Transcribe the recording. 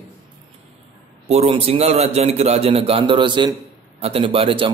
పూర్వం సింగాల రాజ్యానికి రాజైన గాంధర్వసేన్, అతని భార్య.